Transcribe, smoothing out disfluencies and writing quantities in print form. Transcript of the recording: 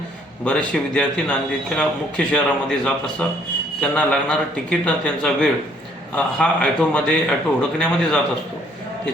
बरेचसे विद्यार्थी नांदेडच्या मुख्य शहरामध्ये जात असतात. त्यांना लागणारं तिकीट आणि त्यांचा वेळ हा ॲटो हुडकण्यामध्ये जात असतो. ते.